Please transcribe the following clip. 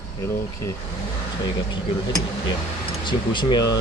이렇게 저희가 비교를 해드릴게요. 지금 보시면.